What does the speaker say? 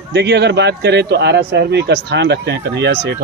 देखिए, अगर बात करें तो आरा शहर में एक स्थान रखते हैं कन्हैया सेठ।